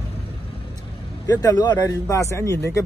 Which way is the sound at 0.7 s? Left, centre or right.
Centre.